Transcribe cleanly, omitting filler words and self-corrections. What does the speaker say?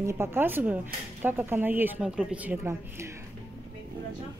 Не показываю, так как она есть в моей группе Telegram.